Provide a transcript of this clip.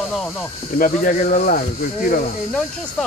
No, no. E ma piglia quella là, quel tiro là. E non ci sta.